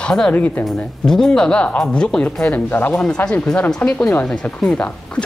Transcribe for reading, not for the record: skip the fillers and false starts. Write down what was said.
다 다르기 때문에 누군가가 아 무조건 이렇게 해야 됩니다 라고 하면 사실 그 사람 사기꾼일 가능성이 제일 큽니다.